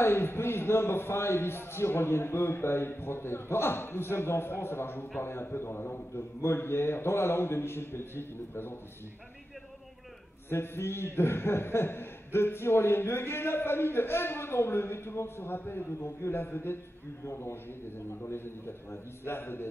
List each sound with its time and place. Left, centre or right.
0.0 s a man's voice: left
10.5 s a man's voice: left
17.2 s a man's voice: left